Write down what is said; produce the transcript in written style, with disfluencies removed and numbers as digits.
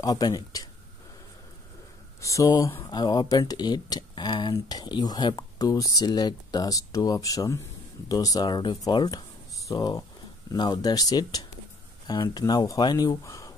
Open it. So I opened it, and you have to select those two options. Those are default. So now that's it. And now when you